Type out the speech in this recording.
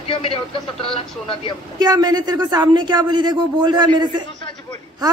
दिया मेरे औरत का 17 लाख सोना दिया। क्या मैंने तेरे को सामने क्या बोली? देखो, वो बोल रहा है मेरे से। तू सच बोली। हाँ।